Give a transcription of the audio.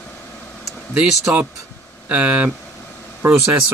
This top processor.